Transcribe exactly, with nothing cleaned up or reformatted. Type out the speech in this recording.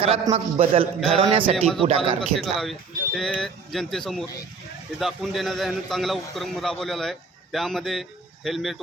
सकारात्मक बदल घडवण्यासाठी पुढाकार घेतला. करावे ते जनतेसमोर हे दाखवून देण्याचा ह्यानं चांगला उपक्रम राबवलेला आहे. त्यामध्ये हेल्मेट.